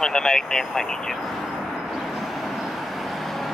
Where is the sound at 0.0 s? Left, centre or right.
Centre.